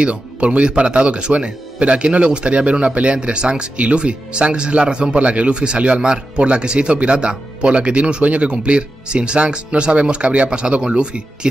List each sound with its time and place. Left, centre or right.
0.0 s speech: right